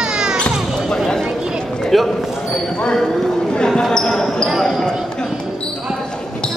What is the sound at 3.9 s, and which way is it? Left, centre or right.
Basketball bounce, centre.